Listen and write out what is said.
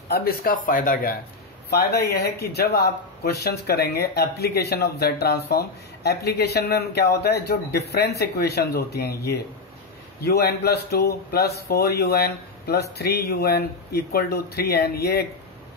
अब इसका फायदा क्या है? फायदा यह है कि जब आप क्वेश्चंस करेंगे application of Z transform, application में क्या होता है, जो डिफरेंस इक्वेशंस होती हैं, ये un plus 2 plus 4un plus 3un equal to 3n, ये।